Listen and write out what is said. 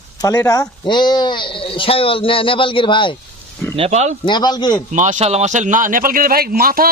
তাহলে এটা এ সাইওয়াল নেপালগির ভাই। নেপাল? নেপালগির। মাশাআল্লাহ মাশাআল্লাহ। না, নেপাল গিরের ভাই মাথা।